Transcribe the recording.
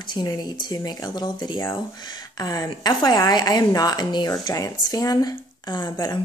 Opportunity to make a little video. FYI, I am not a New York Giants fan, but.